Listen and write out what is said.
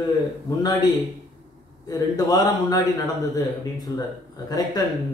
முன்னாடி 2 வாரம் முன்னாடி நடந்தது அப்படின்னு சொல்றார். கரெக்டாக.